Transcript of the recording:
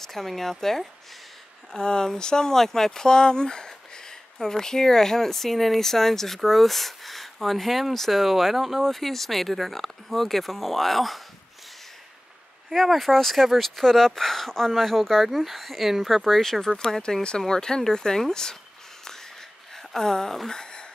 Coming out there. Some like my plum over here, I haven't seen any signs of growth on him, so I don't know if he's made it or not. We'll give him a while. I got my frost covers put up on my whole garden in preparation for planting some more tender things.